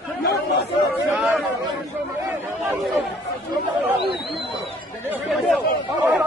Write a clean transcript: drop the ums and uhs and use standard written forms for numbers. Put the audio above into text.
Não posso.